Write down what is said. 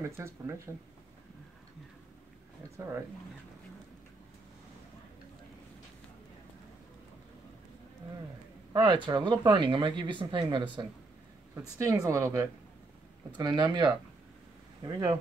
It's his permission. It's all right. All right, sir, a little burning. I'm going to give you some pain medicine. It stings a little bit. It's going to numb you up. Here we go.